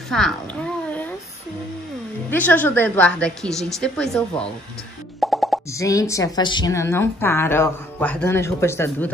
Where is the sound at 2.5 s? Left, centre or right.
Centre.